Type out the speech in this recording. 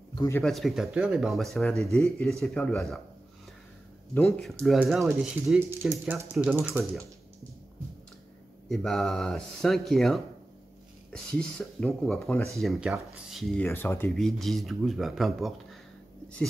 Comme j'ai pas de spectateur, et ben on va servir des dés et laisser faire le hasard. Donc le hasard va décider quelle carte nous allons choisir. Et ben 5 et 1, 6, donc on va prendre la sixième carte. Si ça aurait été 8, 10, 12, ben, peu importe. C'est